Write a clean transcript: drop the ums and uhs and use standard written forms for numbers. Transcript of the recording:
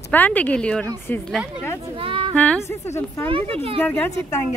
Ben de geliyorum sizle. Gerçekten. Ha? Bir şey söyleyeceğim. Sen değil de Rüzgar gerçekten.